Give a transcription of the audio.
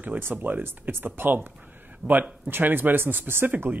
Circulates the blood. It's the pump. But in Chinese medicine specifically,